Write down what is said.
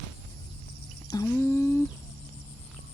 เอา